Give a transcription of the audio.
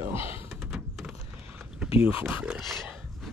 Beautiful fish.